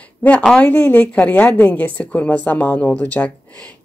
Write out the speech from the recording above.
Ve aile ile kariyer dengesi kurma zamanı olacak.